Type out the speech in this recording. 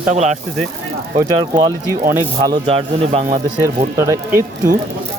ভুট্টাগুলো আসতেছে ওইটার কোয়ালিটি অনেক ভালো, যার জন্য বাংলাদেশের ভুট্টাটা একটু।